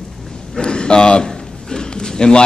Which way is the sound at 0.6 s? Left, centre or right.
Left.